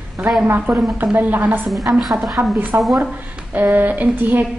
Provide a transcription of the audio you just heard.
غير معقولة من قبل عناصر من الأمن، خاطر حب يصور انتهاك.